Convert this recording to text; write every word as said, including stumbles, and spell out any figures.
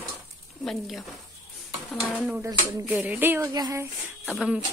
बन गया हमारा नूडल्स, बन के रेडी हो गया है। अब हम।